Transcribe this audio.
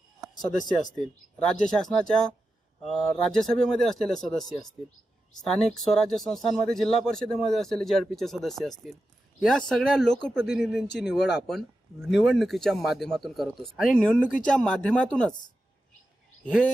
सदस्य असतील, राज्य शासनाच्या राज्यसभेमध्ये असलेले सदस्य असतील, स्थानिक स्वराज्य संस्थांमध्ये जिल्हा परिषदेमध्ये असलेले ZPचे सदस्य असतील, या सगळ्या लोकप्रतिनिधींची निवड आपण निवडणुकीच्या माध्यमातून करत असतो आणि निवडणुकीच्या माध्यमातूनच हे.